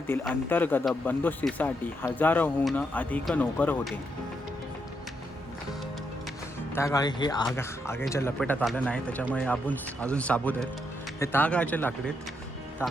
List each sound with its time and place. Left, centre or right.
0.3 s speech: centre
6.7 s speech: centre